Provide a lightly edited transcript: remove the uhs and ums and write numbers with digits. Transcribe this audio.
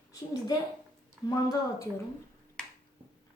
Şimdi de mandal atıyorum.